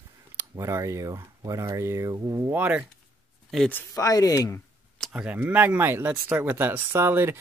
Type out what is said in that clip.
What are you? What are you? Water. It's fighting. Okay, Magmite. Let's start with that solid.